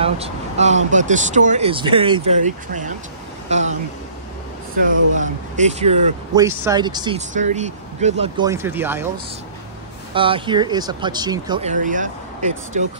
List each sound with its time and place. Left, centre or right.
0.0 s speech: centre
5.1 s speech: right
10.1 s speech: centre